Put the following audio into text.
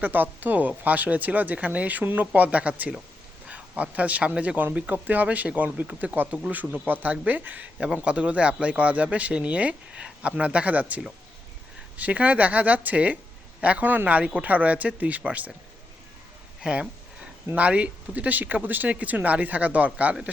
একটা তথ্য ফাঁস হয়েছিল যেখানে শূন্য পদ দেখাচ্ছিল, অর্থাৎ সামনে যে গণবিজ্ঞপ্তি হবে সেই গণবিজ্ঞপ্তি কতগুলো শূন্য পদ থাকবে এবং কতগুলোতে অ্যাপ্লাই করা যাবে সে নিয়ে আপনার দেখা যাচ্ছিল। সেখানে দেখা যাচ্ছে এখনও নারী কোঠা রয়েছে 30%। হ্যাঁ, নারী প্রতিটা শিক্ষা প্রতিষ্ঠানে কিছু নারী থাকা দরকার, এটা।